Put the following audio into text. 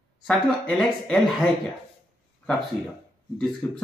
साथियों, LXL है क्या cough syrup? Description.